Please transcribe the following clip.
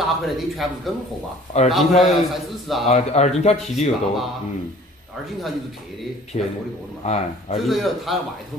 拿回来的全部是梗货嘛。二荆条 30、40啊。啊，二荆条提的又多，嗯。二荆条就是撇的，撇多的多的嘛。哎，所以说它外头。